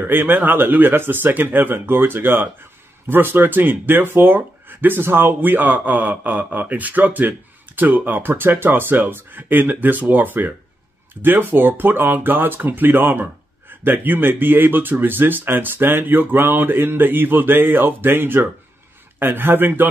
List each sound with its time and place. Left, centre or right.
0.0 s speech: right